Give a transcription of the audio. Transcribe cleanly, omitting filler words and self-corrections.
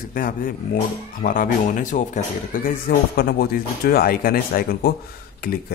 सकते हैं यहाँ पे मोड हमारा अभी ऑन है, इसे ऑफ कैसे करें। तो गाइस इसे ऑफ करना बहुत ईजी, जो आइकन है इस आइकन को क्लिक करें।